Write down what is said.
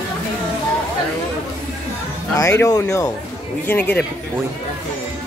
I don't know. We're gonna get a big boy.